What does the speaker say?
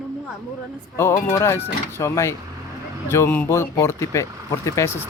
Ano mo nga, mura na sa Oo, mura. Siomai. Jumbo, 40 pesos.